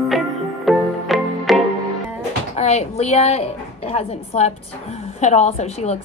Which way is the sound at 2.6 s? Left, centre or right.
Left.